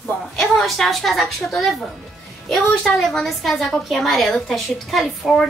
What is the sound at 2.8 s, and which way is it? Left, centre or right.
A woman's voice, centre.